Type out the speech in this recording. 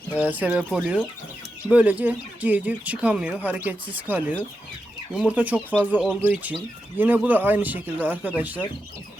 sebep oluyor. Böylece civciv çıkamıyor, hareketsiz kalıyor. Yumurta çok fazla olduğu için. Yine bu da aynı şekilde arkadaşlar.